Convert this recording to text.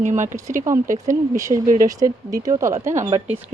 New market city কমপ্লেক্সের বিশ্বাস বিল্ডার্সের দ্বিতীয় তলাতে। নাম্বারটি।